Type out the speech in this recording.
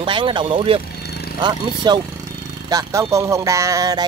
Bán cái đầu nổ riêng. Đó, Mitsu. Rồi, có con Honda đây.